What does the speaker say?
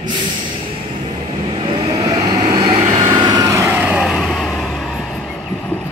(no speech)